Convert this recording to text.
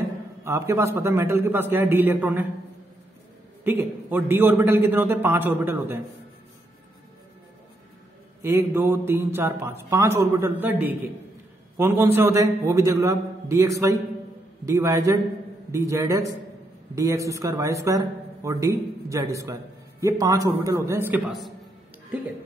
आपके पास पता है मेटल के पास क्या है, डी इलेक्ट्रॉन है, ठीक है। और डी ऑर्बिटल कितने होते हैं, 5 ऑर्बिटल होते हैं, 1 2 3 4 5, 5 ऑर्बिटल होता है डी के। कौन कौन से होते हैं वो भी देख लो आप, dxy, dyz, dzx, dx square y square और dz square, ये 5 ऑर्बिटल होते हैं इसके पास, ठीक है।